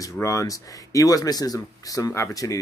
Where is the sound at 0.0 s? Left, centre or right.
Left.